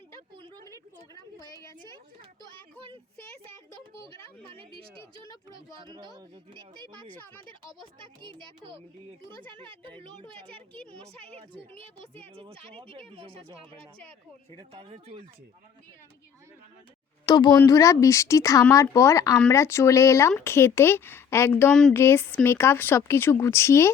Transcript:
15 minute programme হয়ে গেছে, তো এখন শেষ একদম প্রোগ্রাম, মানে বৃষ্টির জন্য পুরো বন্ধ। দেখতেই পাচ্ছ আমাদের অবস্থা কি, দেখো পুরো যেন একদম লোড হয়েছে। আর কি মশাই যে ধূপ নিয়ে বসে আছে, চারিদিকে মশা কামড়াচ্ছে এখন। সেটা তাদের চলছে। তো বন্ধুরা, বৃষ্টি থামার পর আমরা চলে এলাম খেতে, একদম ড্রেস মেকআপ সব কিছু গুছিয়ে।